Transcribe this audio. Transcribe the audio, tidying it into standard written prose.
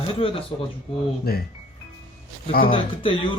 해줘야 됐어가지고. 네. 근데 그때 이후로.